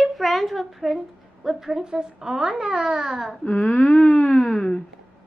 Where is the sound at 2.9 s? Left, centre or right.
Centre.